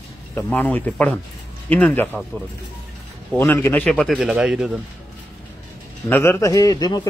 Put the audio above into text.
ته ماڻهو هتي پڙهن، انهن جا خاص طور تي. پوء انهن کي نشي پتي تي لڳائي ڇڏيو اٿن. نظر ته هي ڊيموڪريسي.